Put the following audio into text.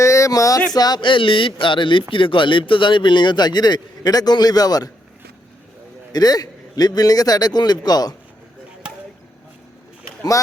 মার সাপ a leap, আরে লিপ কি রে কয়, লিপ তো জানি বিল্ডিং এ থাকি রে, এটা কোন লিপ আবার রে? লিপ বিল্ডিং এ থাকে, এটা কোন লিপ ক? মা।